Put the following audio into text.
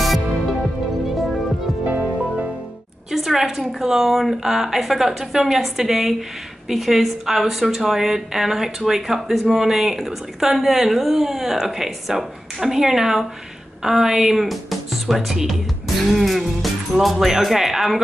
Just arrived in Cologne. I forgot to film yesterday because I was so tired and I had to wake up this morning and there was like thunder and okay, so I'm here now. I'm sweaty. Lovely. Okay, I'm